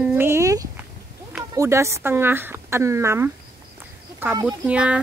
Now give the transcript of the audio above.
Ini udah 5:30, kabutnya.